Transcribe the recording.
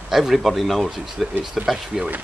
Everybody knows it's the best viewing.